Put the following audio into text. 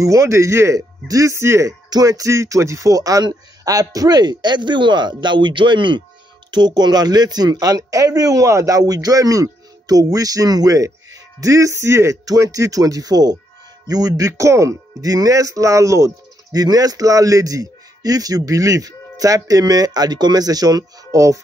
We want the year, this year 2024, and I pray everyone that will join me to congratulate him and everyone that will join me to wish him well. This year 2024, you will become the next landlord, the next landlady. If you believe, type amen at the comment section of.